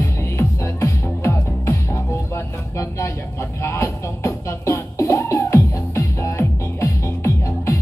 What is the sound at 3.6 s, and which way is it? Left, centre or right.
Music, left.